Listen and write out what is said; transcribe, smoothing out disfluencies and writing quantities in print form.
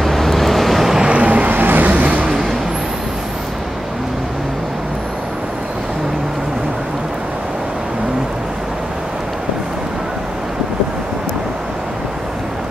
(no speech)